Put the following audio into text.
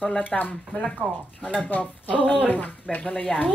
คนละตำ มะละกอ มะละกอ โอ้ย แบบคนละอย่าง